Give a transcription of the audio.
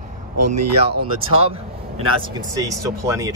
on the tub. And as you can see, still plenty of